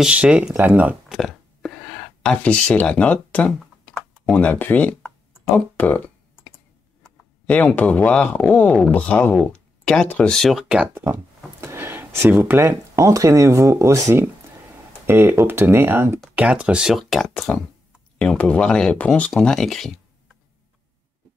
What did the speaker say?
Afficher la note. Afficher la note, on appuie, hop, et on peut voir, oh bravo, 4 sur 4. S'il vous plaît, entraînez-vous aussi et obtenez un 4 sur 4. Et on peut voir les réponses qu'on a écrites.